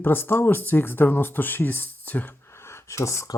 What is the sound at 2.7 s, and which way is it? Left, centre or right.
Speech, left.